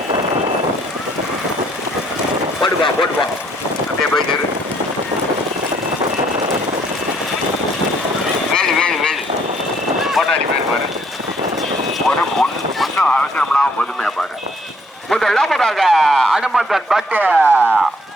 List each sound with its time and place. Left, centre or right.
8.5 s goose: centre
10.0 s a sound: centre
12.0 s clip-clop: centre
13.1 s a sound: centre
15.1 s speech: centre
17.1 s speech: right